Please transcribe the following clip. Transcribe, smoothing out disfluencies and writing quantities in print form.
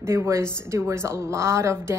There was a lot of